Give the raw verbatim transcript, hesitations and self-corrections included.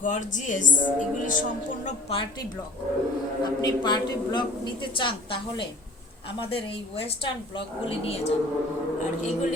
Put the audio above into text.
Gorgeous, এগুলি সম্পূর্ণ party block. আপনি পার্টি ব্লক নিতে চান, তাহলে আমাদের এই ওয়েস্টার্ন ব্লকগুলি নিয়ে যান। আর এগুলি।